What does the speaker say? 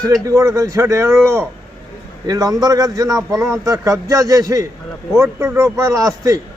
రెడ్డి కూడా కలిశాడు ఏళ్లలో. వీళ్ళందరూ కలిసి నా పొలం అంతా కబ్జా చేసి కోట్ల రూపాయల ఆస్తి.